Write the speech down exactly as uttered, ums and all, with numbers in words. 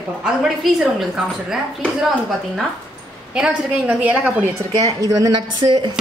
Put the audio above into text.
அதுக்கு முன்னாடி ஃப்ரீசர் உங்களுக்கு காமிச்சிடுறேன். ஃப்ரீசராக வந்து பார்த்தீங்கன்னா என்ன வச்சுருக்கேன், இங்கே வந்து ஏலக்காய் பொடி வச்சுருக்கேன். இது வந்து நட்ஸு.